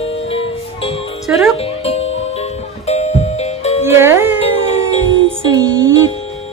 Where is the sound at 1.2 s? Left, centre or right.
Centre.